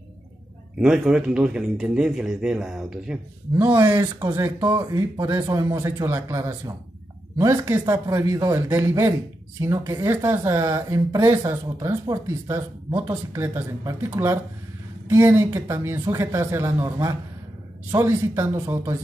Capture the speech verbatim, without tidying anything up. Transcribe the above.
No es correcto entonces que la Intendencia les dé la autorización. No es correcto y por eso hemos hecho la aclaración. No es que está prohibido el delivery, sino que estas uh, empresas o transportistas, motocicletas en particular, tienen que también sujetarse a la norma solicitando su autorización.